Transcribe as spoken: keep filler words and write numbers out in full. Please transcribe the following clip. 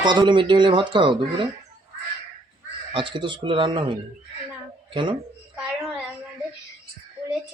কতগুলো mid day মিলে ভাত খাও দুপুরে? আজকে তো স্কুলে রান্না হয়নি। না। কেন? কারণ আমাদের স্কুলে।